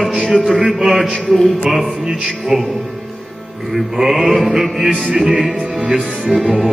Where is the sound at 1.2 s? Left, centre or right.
Centre.